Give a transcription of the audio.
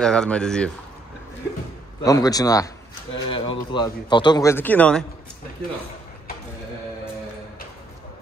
Meu adesivo. Tá. Vamos continuar. É, vamos do outro lado aqui. Faltou alguma coisa daqui não, né? Aqui não.